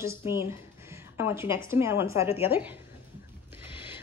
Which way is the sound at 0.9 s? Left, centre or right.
Centre.